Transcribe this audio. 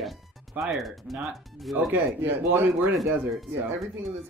Fire, not good. Okay. Yeah, well, I mean, we're in a desert, so. Yeah, everything in this